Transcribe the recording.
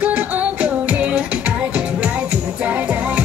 걸어온 커리어 I got to ride till I die die.